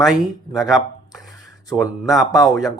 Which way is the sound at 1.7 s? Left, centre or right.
Centre.